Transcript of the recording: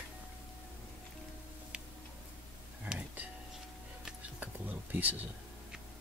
Alright, there's a couple little pieces of.